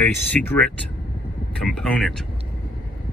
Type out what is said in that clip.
A secret component.